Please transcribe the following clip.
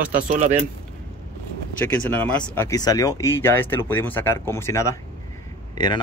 Está sola, vean. Chéquense nada más, aquí salió y ya este lo pudimos sacar como si nada. Era.